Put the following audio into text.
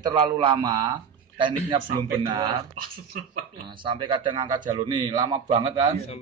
Terlalu lama, tekniknya belum benar. Nah, sampai kadang angkat jalur nih lama banget kan.